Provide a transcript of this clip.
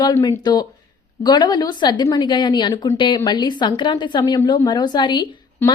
ఇన్వాల్వ్మెంట్తో గొడవలు సద్దిమణిగాయని అనుకుంటే మళ్లీ సంక్రాంతి సమయంలో మరోసారి.